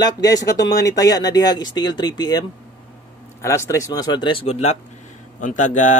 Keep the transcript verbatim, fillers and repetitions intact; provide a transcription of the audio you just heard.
Luck guys sa katong mga nitaya na dihag S T L three P M. Alas tres mga swertres, good luck. Untag uh,